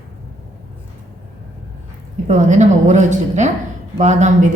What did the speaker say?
இப்போ வந்து நம்ம ஊற வச்சுருக்கிற பாதாம் விதை.